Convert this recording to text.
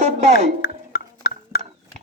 ভাই।